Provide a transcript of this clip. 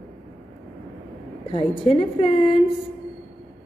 થાય છે ને ફ્રેન્ડ્સ?